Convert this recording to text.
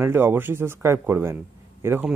চ্যানেলটি অবশ্যই সাবস্ক্রাইব করবেন। এরকম।